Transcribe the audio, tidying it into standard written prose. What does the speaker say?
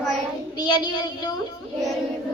BLU blue.